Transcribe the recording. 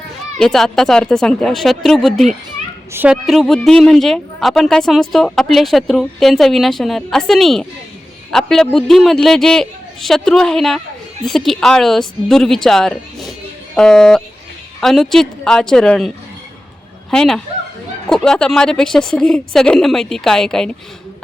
याचा आत्ताचा अर्थ सांगते. शत्रुबुद्धी. शत्रुबुद्धी म्हणजे आपण काय समजतो, आपले शत्रू, त्यांचा विनाश होणार, असं नाही आहे. आपल्या बुद्धीमधलं जे शत्रू आहे ना, जसं की आळस, दुर्विचार, अनुचित आचरण आहे ना, खूप आता माझ्यापेक्षा सगळ्यांना माहिती काय आहे, काय नाही.